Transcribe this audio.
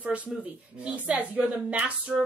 First movie. He says, you're the master.